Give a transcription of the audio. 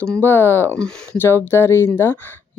ತುಂಬ ಜವಾಬ್ದಾರಿಯಿಂದ.